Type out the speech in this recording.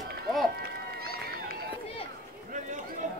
Ball.